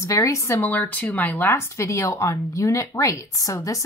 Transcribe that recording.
It's very similar to my last video on unit rates. So this